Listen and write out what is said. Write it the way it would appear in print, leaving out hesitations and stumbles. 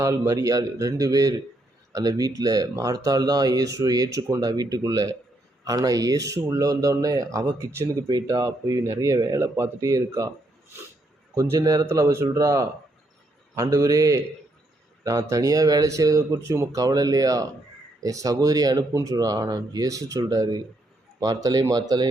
மரியாள் ரெண்டு பேர் அந்த வீட்டில். மார்த்தாள் தான் இயேசுவை ஏற்றுக்கொண்டா வீட்டுக்குள்ளே. ஆனால் இயேசு உள்ளே வந்தோடனே அவள் கிச்சனுக்கு போயிட்டா, போய் நிறைய வேலை பார்த்துட்டே இருக்கா. கொஞ்ச நேரத்தில் அவள் சொல்கிறா, ஆண்டவரே, நான் தனியாக வேலை செய்கிறத குறித்து உமக்கு கவலை இல்லையா? என் சகோதரியை அனுப்புன்னு சொல்கிறான். ஆனால் இயேசு சொல்கிறாரு, மார்த்தாளே மார்த்தாளே.